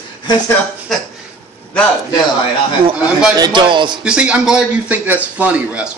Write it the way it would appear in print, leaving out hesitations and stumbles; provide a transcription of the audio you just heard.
No, never mind. It does. You see, I'm glad you think that's funny, Rascal.